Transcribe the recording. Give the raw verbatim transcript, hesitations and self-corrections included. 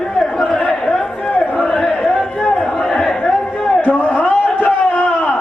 జోహార్ జోహార్.